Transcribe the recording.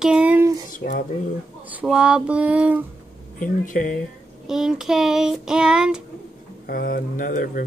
Swablu. Swablu. Inkay. Inkay, and another.